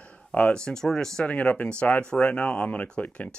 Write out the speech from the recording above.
Since we're just setting it up inside for right now, I'm going to click continue.